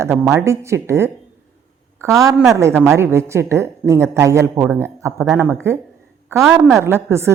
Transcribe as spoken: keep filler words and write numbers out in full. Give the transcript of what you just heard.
அதை மடிச்சுட்டு கார்னரில் இதை மாதிரி வச்சுட்டு நீங்கள் தையல் போடுங்க. அப்போ தான் நமக்கு கார்னரில் பிசு.